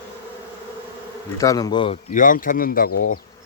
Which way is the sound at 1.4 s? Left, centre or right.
Centre.